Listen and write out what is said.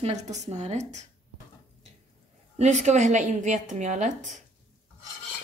Smälta smöret. Nu ska vi hälla in vetemjölet.